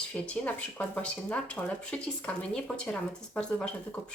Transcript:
Świeci, na przykład właśnie na czole, przyciskamy, nie pocieramy, to jest bardzo ważne, tylko